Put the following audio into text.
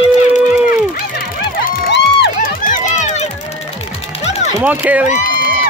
Come on, Kaylee.